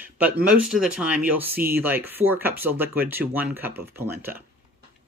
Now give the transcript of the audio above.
But most of the time you'll see like 4 cups of liquid to 1 cup of polenta.